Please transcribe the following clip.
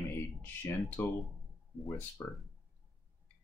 A gentle whisper.